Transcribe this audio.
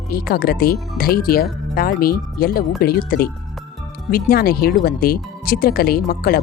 ಏಕಾಗ್ರತೆ, ಧೈರ್ಯ, ತಾಳ್ಮೆ ಎಲ್ಲವೂ ಬೆಳೆಯುತ್ತದೆ. ವಿಜ್ಞಾನ ಹೇಳುವಂತೆ ಚಿತ್ರಕಲೆ ಮಕ್ಕಳ.